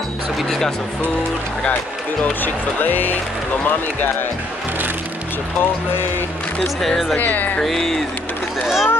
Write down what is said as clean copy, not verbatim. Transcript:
So we just got some food. I got good old Chick-fil-A. Little mommy got Chipotle. His hair looking crazy. Look at that.